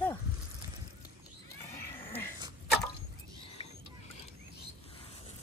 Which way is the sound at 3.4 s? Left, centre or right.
Centre.